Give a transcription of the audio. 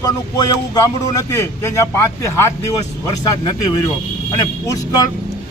કોઈ એવું ગામડું નથી કે જ્યાં 5થી 7 દિવસ વરસાદ નથી વર્યો અને પુષ્કળ.